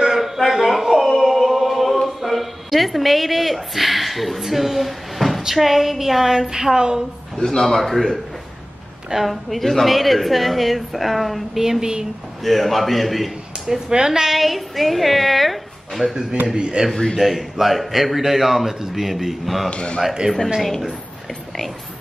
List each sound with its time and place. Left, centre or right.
0.2 s a sound: centre
5.4 s a woman's voice: centre
7.3 s a man's voice: centre
7.6 s a woman's voice: centre
9.1 s a woman's voice: centre
11.6 s a woman's voice: centre
12.4 s a woman's voice: centre
13.7 s a woman's voice: centre
14.2 s a woman's voice: centre
16.4 s a man's voice: right
17.2 s a woman's voice: centre
19.7 s speech: left